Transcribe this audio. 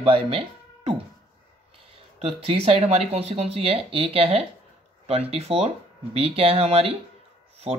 Bye में 2। तो three side हमारी कौन सी कौन सी है, ए क्या है 24, बी क्या है हमारी 14।